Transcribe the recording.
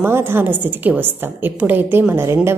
సమాధాన స్థితికి వస్తాం. ఎప్పుడైతే మన రెండవ